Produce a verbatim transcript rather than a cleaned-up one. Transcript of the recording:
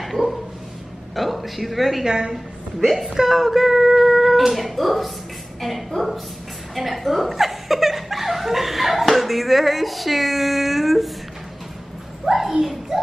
Ooh. Oh, she's ready, guys. VSCO girl. And oops, and oops, and oops. So these are her shoes. What are you doing?